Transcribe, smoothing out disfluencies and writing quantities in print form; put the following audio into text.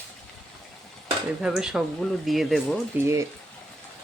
এভাবে সবগুলো দিয়ে দেব, দিয়ে।